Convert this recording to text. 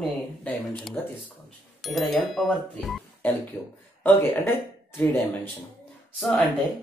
డైమెన్షన్గా తీసుకోవచ్చు. ఇక్కడ L power 3, L cube. Okay, అంటే 3 డైమెన్షన్. సో అంటే